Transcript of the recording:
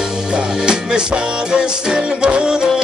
Me sabes el modo.